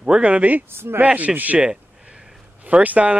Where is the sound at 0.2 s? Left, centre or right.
Right.